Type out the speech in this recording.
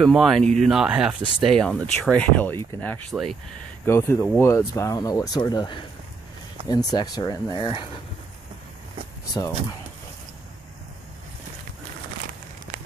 In mind, you do not have to stay on the trail. You can actually go through the woods, but I don't know what sort of insects are in there. So.